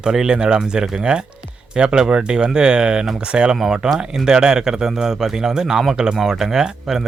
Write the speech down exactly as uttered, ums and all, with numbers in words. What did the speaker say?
தொலைவில் இந்த இடம் அமைஞ்சிருக்குங்க. வேப்பிலைப்பட்டி வந்து நமக்கு சேலம் மாவட்டம். இந்த இடம் இருக்கிறது வந்து பார்த்திங்கன்னா வந்து நாமக்கல் மாவட்டங்க. இந்த.